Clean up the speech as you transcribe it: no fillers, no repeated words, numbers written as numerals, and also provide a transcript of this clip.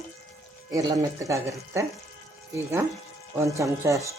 ಎಲ್ಲ ಮೆತ್ತಗಾಗಿರುತ್ತೆ. ಈಗ ಒಂದು ಚಮಚ.